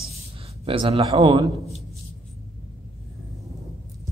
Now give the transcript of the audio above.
فإذا رح أقول.